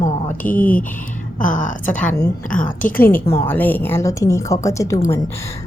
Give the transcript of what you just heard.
มอที่ สถานที่คลินิกหมออะไรอย่างเงี้ยแล้วทีนี้เขาก็จะดูเหมือน